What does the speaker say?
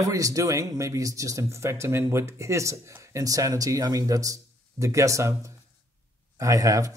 He's doing, maybe he's just infecting him with his insanity. I mean, that's the guess I have.